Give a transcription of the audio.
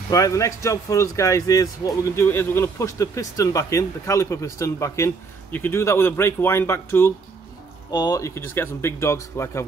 Right, the next job for us guys is what we're going to do is we're going to push the piston back in, the caliper piston back in. You can do that with a brake wind back tool, or you could just get some big dogs like I've